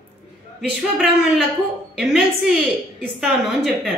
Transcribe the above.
విశ్వబ్రాహ్మణులకు MLC ఇస్తాను అని చెప్పారు.